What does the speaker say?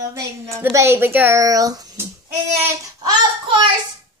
Baby milk. The baby girl. And then, of course,